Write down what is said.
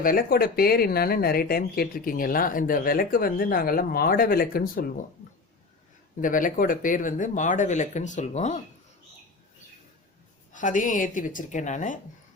விளக்கோட பேர் என்னன்னு நிறைய டைம் கேட்டிருக்கீங்கல்லாம். இந்த விளக்கு வந்து நாங்கள்லாம் மாட விளக்குன்னு சொல்லுவோம். இந்த விளக்கோட பேர் வந்து மாட விளக்குன்னு சொல்லுவோம். அதையும் ஏற்றி வச்சுருக்கேன் நான்.